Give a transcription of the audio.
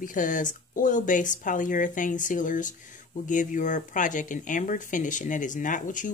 Because oil-based polyurethane sealers will give your project an ambered finish, and that is not what you